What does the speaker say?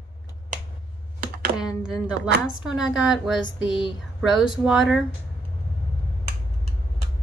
And then the last one I got was the rose water.